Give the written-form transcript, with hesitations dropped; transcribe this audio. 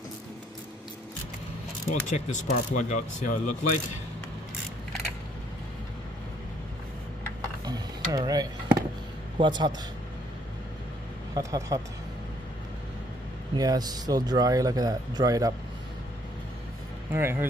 We'll check the spark plug out, see how it looked like. All right, what's hot? Hot, hot, hot. Yeah, it's still dry. Look at that, dried up. All right, here's